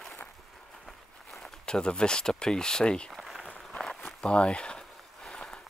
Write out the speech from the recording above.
To the Vista PC by